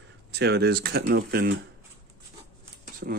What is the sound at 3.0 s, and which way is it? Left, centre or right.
Speech, right.